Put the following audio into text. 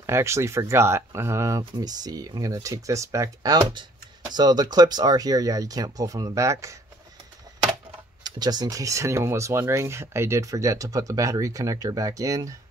I actually forgot. Let me see. I'm going to take this back out. So the clips are here. Yeah, you can't pull from the back. Just in case anyone was wondering, I did forget to put the battery connector back in.